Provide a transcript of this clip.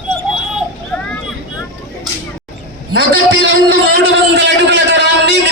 మొదటి రౌండ్ 300 అడుగుల దూరాన్ని.